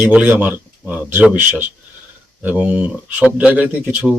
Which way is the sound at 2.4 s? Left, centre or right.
Right.